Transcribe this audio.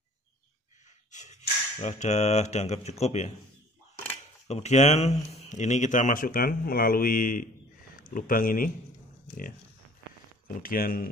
Sudah dianggap cukup ya. Kemudian ini kita masukkan melalui lubang ini ya. Kemudian